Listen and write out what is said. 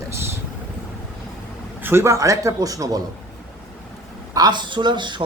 শৈবা, আরেকটা প্রশ্ন বলো, আরশোলার।